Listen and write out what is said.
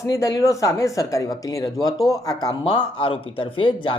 ની દલીલો સામે સરકારી વકીલની રજૂઆતો. આ કામમાં આરોપી તરફે.